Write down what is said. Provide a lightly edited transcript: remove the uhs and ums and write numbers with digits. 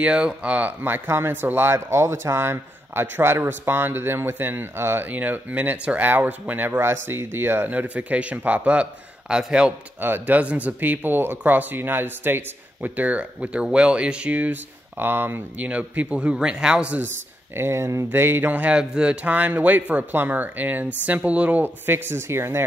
My comments are live all the time. I try to respond to them within minutes or hours whenever I see the notification pop up. I've helped dozens of people across the United States with their well issues. People who rent houses and they don't have the time to wait for a plumber, and simple little fixes here and there.